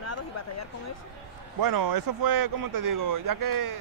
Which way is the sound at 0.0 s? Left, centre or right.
Left.